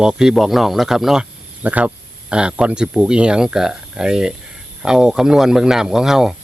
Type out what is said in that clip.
บอกพี่บอกน้องนะครับเนาะนะครับ ก่อนสิปลูกอีหยังก็ให้เอาคำนวณเบิ่งน้ำของเฮา